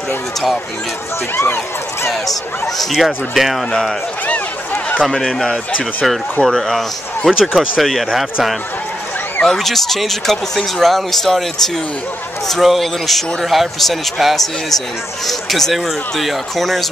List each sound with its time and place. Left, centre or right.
1.3 s speech: left
2.6 s speech: centre
5.0 s speech: centre
7.2 s speech: centre
9.4 s speech: centre
12.4 s speech: centre